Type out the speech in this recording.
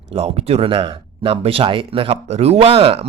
ลองพิจารณานำไปใช้นะครับ หรือว่า